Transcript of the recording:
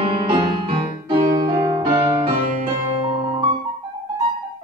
(no speech)